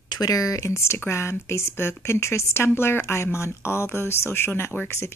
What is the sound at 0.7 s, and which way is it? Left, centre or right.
Speech, left.